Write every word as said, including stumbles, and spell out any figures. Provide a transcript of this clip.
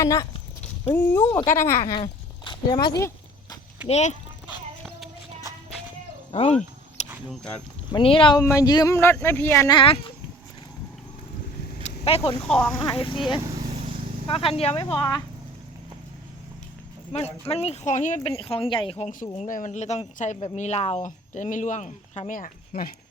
นะ มันยุ่งกับกันหน้าผากฮะเดี๋ยวมาสิ เดี๋ยว เอา ยุงกัด วันนี้เรามายืมรถแม่เพียรนะคะ ไปขนของนะคะ FC เพราะคันเดียวไม่พอ มันมันมีของที่มันเป็นของใหญ่ของสูงด้วย มันเลยต้องใช้แบบมีราวจะได้ไม่ร่วงค่ะแม่มา